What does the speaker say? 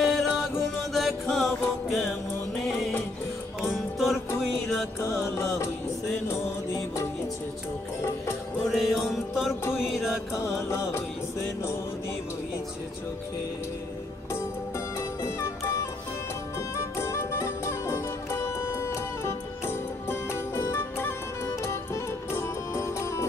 আগুন দেখাবো কেমনে, অন্তর পুইরা কালা হইছে নদী বইছে চোখে। ওরে অন্তর পুইরা কালা হইছে নদী বইছে চোখে।